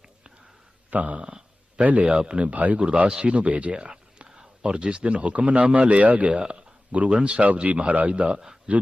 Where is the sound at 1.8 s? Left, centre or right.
Right.